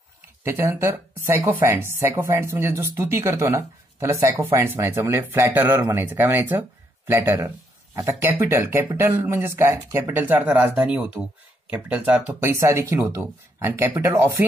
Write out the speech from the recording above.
त्याच्यानंतर सायकोफॅन्ट्स. सायकोफॅन्ट्स म्हणजे जो स्तुती करतो ना, त्याला सायकोफॅन्ट्स म्हणायचं, म्हणजे फ्लॅटरर म्हणायचं. काय म्हणायचं? फ्लॅटरर. आता कॅपिटल. कॅपिटल म्हणजेच काय? कॅपिटलचा अर्थ राजधानी होतो, कॅपिटलचा अर्थ पैसा देखील होतो आणि कॅपिटल ऑफेन्स.